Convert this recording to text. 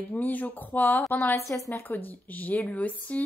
je crois. Pendant la sieste mercredi, j'ai lu aussi.